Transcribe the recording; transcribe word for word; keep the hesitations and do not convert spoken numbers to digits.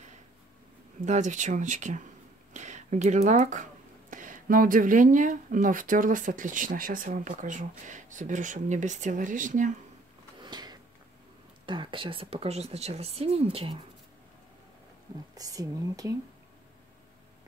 Да, девчоночки, гель-лак, на удивление, но втерлось отлично. Сейчас я вам покажу. Соберу, чтобы не блестело лишнее. Так, сейчас я покажу сначала синенький. Вот, синенький.